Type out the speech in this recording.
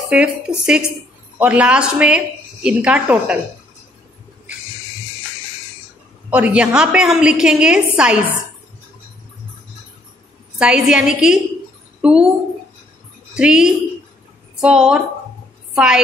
fifth, sixth और last में इनका टोटल। और यहाँ पे हम लिखेंगे साइज, साइज यानी कि 2, 3, 4, 5।